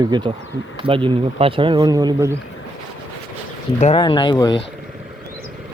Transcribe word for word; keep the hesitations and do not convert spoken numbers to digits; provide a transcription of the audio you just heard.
ગયો તો બાજુની પાછળ રોડની ઓલી બાજુ ધરાન આવ્યો છે.